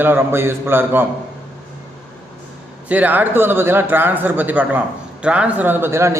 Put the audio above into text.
ரொம்ப யூஸ்ஃபுல்லாக இருக்கும். சரி, அடுத்து வந்து பார்த்தீங்கன்னா ட்ரான்ஸ்ஃபர் பற்றி பார்க்கலாம். ட்ரான்ஸ்ஃபர் வந்து பார்த்தீங்கன்னா